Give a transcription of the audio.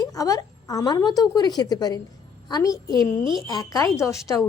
আবার আমার মতোও করে খেতে পারেন। আমি এমনি একাই 10টা।